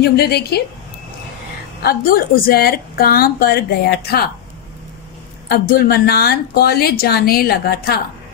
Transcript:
जुमले देखिए। अब्दुल उज़ैर काम पर गया था। अब्दुल मन्नान कॉलेज जाने लगा था।